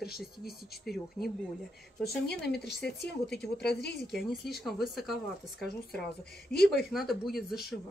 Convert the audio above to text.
1,64 м, не более. Потому что мне на 1,67 м вот эти вот разрезики, они слишком высоковаты, скажу сразу. Либо их надо будет зашивать.